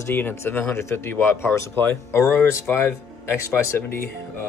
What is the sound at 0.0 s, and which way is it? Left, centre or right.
Speech, left.